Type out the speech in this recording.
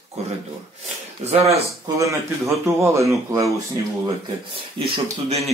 Коридор. Зараз, коли ми підготували нуклеусні вулики, і щоб туди